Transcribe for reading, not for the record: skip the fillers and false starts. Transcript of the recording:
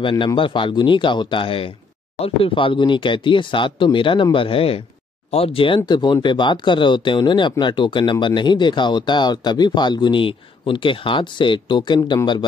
Number Falguni का होता है। और फिर फाल्गुनी कहती है 7 तो मेरा नंबर है। और जयंत फोन पे बात कर रहे होते हैं, उन्होंने अपना टोकन नंबर नहीं देखा होता है और तभी फाल्गुनी उनके हाथ से टोकन नंबर।